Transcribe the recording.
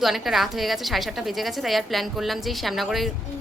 অনেকটা রাত হয়ে গেছে, 7:30 বেজে গেছে, তাই আর প্ল্যান করলাম যে শ্যামনগরের।